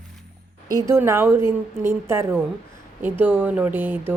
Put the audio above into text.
ಇದು ನಾವು ನಿಂತ ರೂಮ್ ಇದು ನೋಡಿ. ಇದು.